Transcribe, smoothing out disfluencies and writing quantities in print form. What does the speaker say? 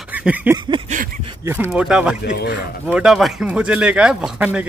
ये मोटा भाई मुझे लेकर आए बहाने के।